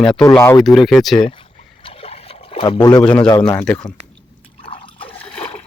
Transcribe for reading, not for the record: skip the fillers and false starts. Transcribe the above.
এত লাউ ইঁদুরে খেয়েছে আর বলে বোঝানো যাবে না। দেখুন।